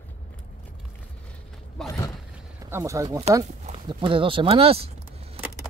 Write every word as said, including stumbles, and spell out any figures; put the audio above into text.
Vale, vamos a ver cómo están después de dos semanas.